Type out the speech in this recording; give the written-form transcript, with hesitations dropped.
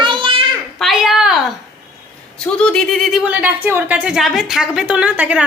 পাইয়া শুধু দিদি দিদি বলে ডাকছে, ওর কাছে যাবে, থাকবে তো না, তাকে।